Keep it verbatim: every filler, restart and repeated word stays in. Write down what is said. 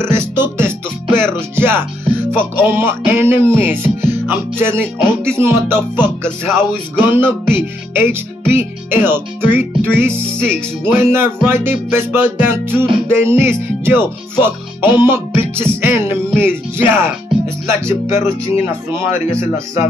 Resto de estos perros, yeah. Fuck all my enemies. I'm telling all these motherfuckers how it's gonna be. H P L three three six. When I ride, they best bow down to their knees. Yo, fuck all my bitches enemies, yeah. Es la perros chinguen a su madre, ya se la saben.